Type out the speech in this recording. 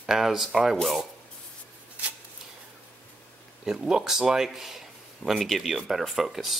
As I will. It looks like, let me give you a better focus.